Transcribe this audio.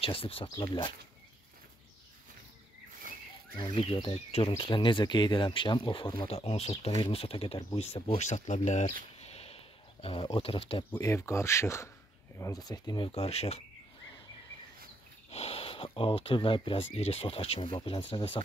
Kəsilib satıla bilər. Yəni videoda, görüntüdə necə qeyd eləmişəm, o formada 10 sotdan 20 sota qədər bu hissə boş satıla bilər. O tərəfdə bu ev qarışıq, öncə çəkdiyim ev qarışıq. 6 və biraz iri sota kimi bax beləsinə də.